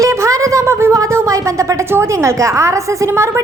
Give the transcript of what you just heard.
ഭാരതാംബ വിവാദവുമായി ബന്ധപ്പെട്ട ചോദ്യങ്ങൾക്ക് RSSന് മറുപടി.